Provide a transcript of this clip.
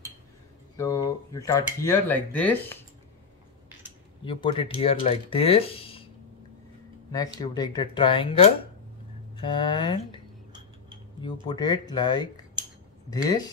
So you start here like this. You put it here like this. Next you take the triangle and you put it like this.